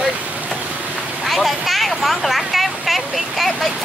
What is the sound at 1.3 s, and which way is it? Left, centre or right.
Speech, centre.